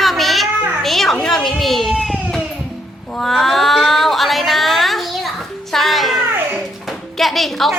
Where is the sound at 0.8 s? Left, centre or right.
Centre.